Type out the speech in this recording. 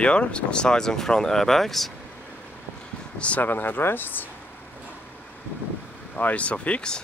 It's got sides and front airbags, 7 headrests, ISOFIX.